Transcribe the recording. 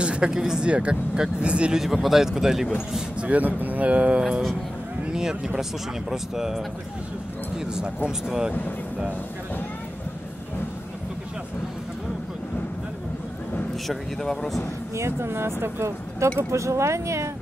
Как и везде, как везде люди попадают куда-либо. Тебе нет, не прослушивание, просто какие-то знакомства, да. Еще какие-то вопросы? Нет, у нас только пожелания.